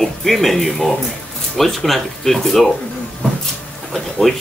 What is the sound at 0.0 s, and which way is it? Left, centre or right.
Speech, centre.